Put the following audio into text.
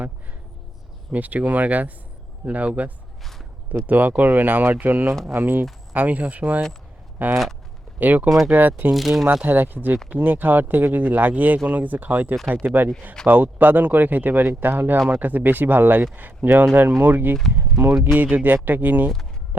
মিষ্টি কুমার গাছ, লাউ গাছ। তো দোয়া করবেন আমার জন্য। আমি আমি সবসময় এরকম একটা থিঙ্কিং মাথায় রাখি যে কিনে খাওয়ার থেকে যদি লাগিয়ে কোনো কিছু খাইতে পারি বা উৎপাদন করে খাইতে পারি, তাহলে আমার কাছে বেশি ভালো লাগে। যেমন ধরেন মুরগি যদি একটা কিনি।